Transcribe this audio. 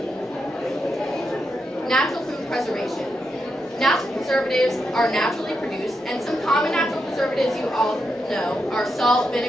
Natural food preservation. Natural preservatives are naturally produced, and some common natural preservatives you all know are salt, vinegar,